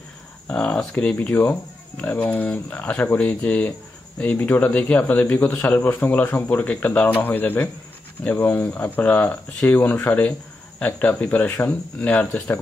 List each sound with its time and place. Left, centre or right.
0.5 s speech: centre